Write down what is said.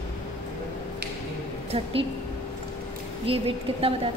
30। ये वेट कितना बताया?